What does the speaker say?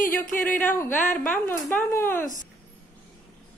Yo quiero ir a jugar, vamos, vamos.